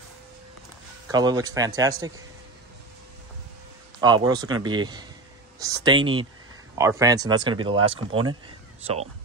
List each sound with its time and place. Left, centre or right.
1.1 s speech: centre
4.0 s speech: centre